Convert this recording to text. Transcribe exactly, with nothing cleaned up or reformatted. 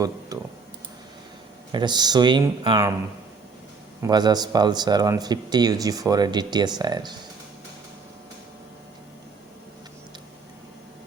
সত্য। এটা swing arm Bajaj Pulsar one fifty U G four D T S I.